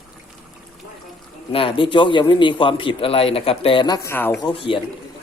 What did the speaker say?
นะบิ๊กโจ๊กยังไม่มีความผิดอะไรนะครับ แต่นักข่าวเขาเขียน